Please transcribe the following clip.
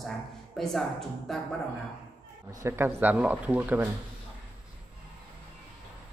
Sáng. Bây giờ chúng ta bắt đầu nào. Mình sẽ cắt dán lọ thuốc các bạn này.